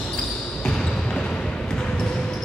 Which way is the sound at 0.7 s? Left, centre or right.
Centre.